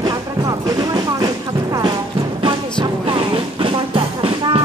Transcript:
ประกอบไปด้วยม.1/2 ม.1/8 ม.2/9